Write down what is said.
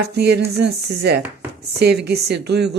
Partnerinizin sizə sevgisi, duyğusu.